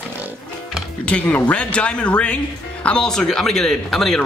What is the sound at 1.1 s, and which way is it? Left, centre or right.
Speech, centre.